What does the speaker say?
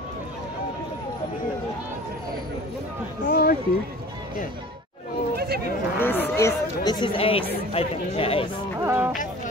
Oh, I see. Yeah. This is Ace, I think. Yeah, Ace.